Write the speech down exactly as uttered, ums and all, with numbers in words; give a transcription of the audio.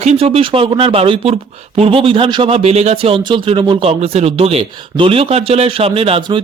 দক্ষিণ চব্বিশ পরগনার বারুইপুর পূর্ব বিধানসভা বেলেগাছি অঞ্চল তৃণমূল কংগ্রেসের উদ্যোগে দলীয় কার্যালয়ের সামনে রাজনৈতিক।